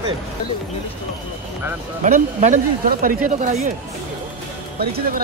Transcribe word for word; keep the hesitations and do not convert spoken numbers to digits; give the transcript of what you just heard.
Madam madam जी थोड़ा परिचय तो कराइए, परिचय तो कराइए।